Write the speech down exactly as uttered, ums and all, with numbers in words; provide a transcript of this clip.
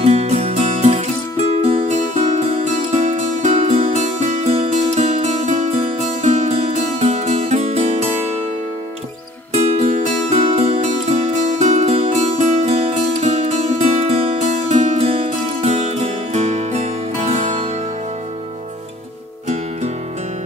(no speech)